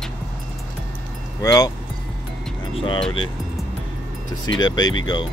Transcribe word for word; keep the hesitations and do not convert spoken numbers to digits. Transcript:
Well, I'm sorry to, to see that baby go.